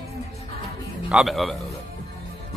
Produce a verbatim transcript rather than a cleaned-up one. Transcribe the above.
Vabbè, vabbè, vabbè.